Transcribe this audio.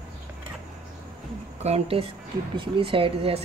कांटे की पिछली साइड से।